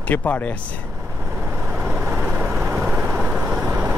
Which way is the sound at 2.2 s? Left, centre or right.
Right.